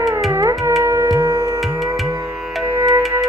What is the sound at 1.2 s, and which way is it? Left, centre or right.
Music, right.